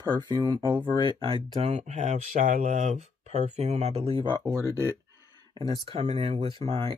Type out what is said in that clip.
perfume over it. I don't have Shylove perfume. I believe I ordered it and it's coming in with my